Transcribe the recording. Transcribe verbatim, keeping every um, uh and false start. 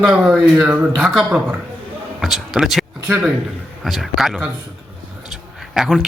না, ওই আহ, ঢাকা প্রপার। আচ্ছা, তাহলে ছে- সেটা ইন্টারনেট। আচ্ছা, কাজ কাজের সূত্রে। এখন।